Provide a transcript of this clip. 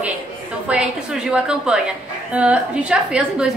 Então foi aí que surgiu a campanha. A gente já fez em